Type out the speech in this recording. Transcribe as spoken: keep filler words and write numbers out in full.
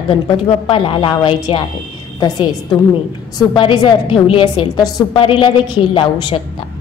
गणपती बाप्पाला लावायचे आहे. तसेच तुम्ही सुपारी जर ठेवली असेल तर सुपारीला देखील लावू शकता.